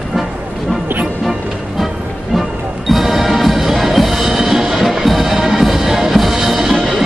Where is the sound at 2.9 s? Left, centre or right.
Centre.